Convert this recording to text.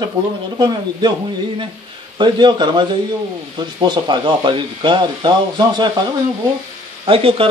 Pulou na garupa, meu amigo, deu ruim aí, né? Falei, deu, cara, mas aí eu tô disposto a pagar o aparelho do cara e tal. Não, você vai pagar, mas eu não vou. Aí que o cara